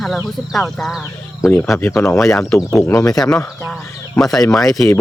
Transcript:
2569 จ้า มื้อนี้พาพี่พาน้องมายามตุ่มกุ้งเนาะแม่แซมเนาะ จ้า มาใส่ไม้ที่